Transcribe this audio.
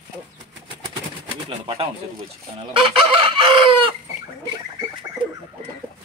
வீட்டில் அந்த பட்டா ஒன்று செத்து போச்சு, அதனால.